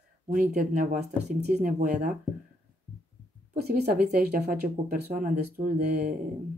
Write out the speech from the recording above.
Unii dintre dumneavoastră simțiți nevoia, da? Posibil să aveți aici de-a face cu o persoană destul de